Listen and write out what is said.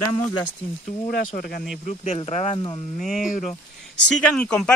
Damos las tinturas Organebrook del rábano negro. Sigan y compartan.